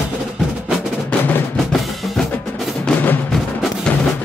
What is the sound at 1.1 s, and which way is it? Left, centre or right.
Music, centre.